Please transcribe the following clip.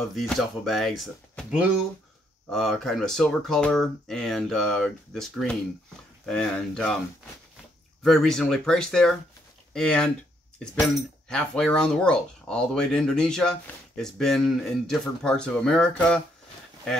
Of these duffel bags, blue, kind of a silver color, and this green, and very reasonably priced there. And it's been halfway around the world, all the way to Indonesia. It's been in different parts of America.